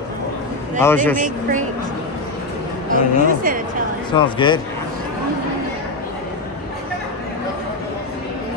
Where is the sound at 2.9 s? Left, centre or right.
Right.